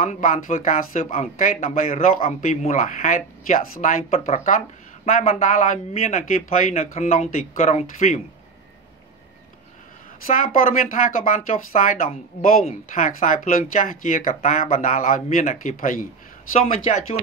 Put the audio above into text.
បានធ្វើការស៊ើបអង្កេតដើម្បីរកអំពីមូលហេតុជាក់ស្ដែងពិតប្រាកដដែលបណ្ដាលឲ្យមានអគ្គិភ័យនៅក្នុងទីក្រុងទ្វីវ។ សារព័ត៌មានថាក៏បានចុះផ្សាយដំបូងថាខ្សែភ្លើងចាស់ជាកត្តាបណ្ដាលឲ្យមានអគ្គិភ័យ។ សូមបញ្ជាក់ជូន។